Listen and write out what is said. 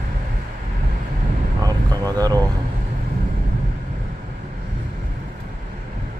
Паркова дорога.